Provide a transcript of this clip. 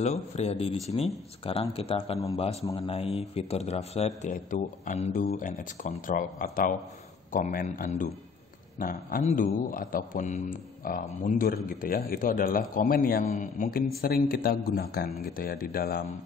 Halo, Friadi di sini. Sekarang kita akan membahas mengenai fitur DraftSight, yaitu undo and edge control atau command undo. Nah, undo ataupun mundur gitu ya, itu adalah command yang mungkin sering kita gunakan gitu ya di dalam